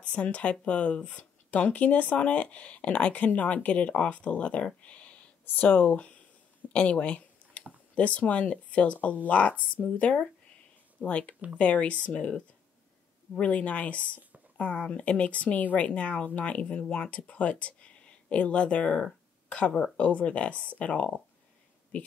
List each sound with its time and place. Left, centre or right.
0.0 s speech: left
6.7 s a sound: left
7.9 s speech: left